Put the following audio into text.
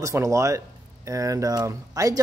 This one a lot, and I